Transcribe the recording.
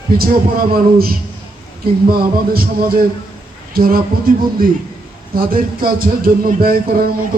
পিছিয়ে পড়া মানুষ কিংবা আমাদের সমাজের যারা প্রতিবন্ধী তাদের কাছে জন্য ব্যয় করার মতো।